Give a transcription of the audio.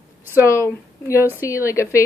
So you'll see like a face.